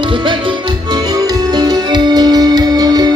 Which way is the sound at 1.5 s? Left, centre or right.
Right.